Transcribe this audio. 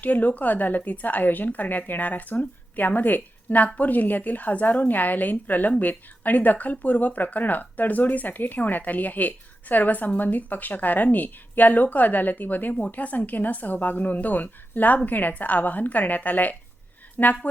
लोक अदालतीचं आयोजन करण्यात येणार असून त्यामध्ये नागपूर जिल्ह्यातील हजारो न्यायालयीन प्रलंबित आणि दखलपूर्व प्रकरणं तडजोडीसाठी ठेवण्यात आली आहे. सर्व संबंधित पक्षकारांनी या लोक अदालतीमध्ये मोठ्या संख्येनं सहभाग नोंदवून लाभ घेण्याचं आवाहन करण्यात आलंय. नागपूर.